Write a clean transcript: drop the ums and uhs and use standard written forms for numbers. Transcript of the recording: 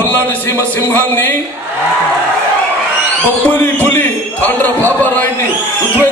పల్నాటి సీమ సింహాన్ని, బొబ్బిలి పులి తాండ్ర పాపారాయుడిని.